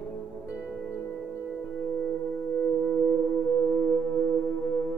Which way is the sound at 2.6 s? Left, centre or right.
Centre.